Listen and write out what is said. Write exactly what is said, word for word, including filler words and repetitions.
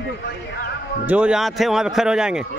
जो जहाँ थे वहाँ पे खड़े हो जाएंगे।